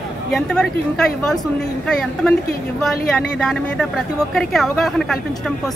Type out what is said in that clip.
ఎంతవరకు ఇంకా ఇవ్వాల్సి ఉంది, ఇంకా ఎంతమందికి ఇవ్వాలి అనే దాని మీద ప్రతి ఒక్కరికి అవగాహన కల్పించడం కోసం.